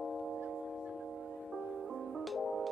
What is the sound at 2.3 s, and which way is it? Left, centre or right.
Music, centre.